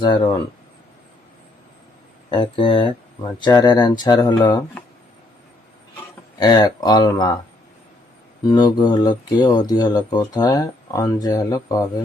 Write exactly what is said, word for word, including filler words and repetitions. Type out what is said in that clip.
হাজারুন। একের চারের অ্যান্সার হলো এক, অলমা। নুগু হলো কে, অদি হলো কোথায়, অঞ্জে হলো কবে।